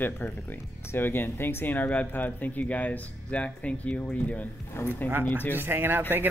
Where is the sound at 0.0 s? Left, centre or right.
Left.